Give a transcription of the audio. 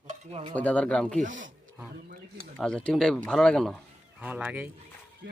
ওই দাদার গ্রাম কি? হ্যাঁ। আচ্ছা, টিমটাই ভালো লাগে না? হ্যাঁ, লাগেই।